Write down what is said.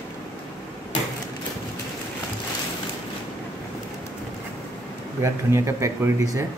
বিৰাট ধুনীয়াকৈ পেক কৰি দিছে।